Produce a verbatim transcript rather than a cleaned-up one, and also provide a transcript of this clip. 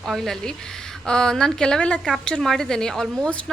ಆಯಿಲಲ್ಲಿ. ನಾನು ಕೆಲವೆಲ್ಲ ಕ್ಯಾಪ್ಚರ್ ಮಾಡಿದ್ದೇನೆ ಆಲ್ಮೋಸ್ಟ್.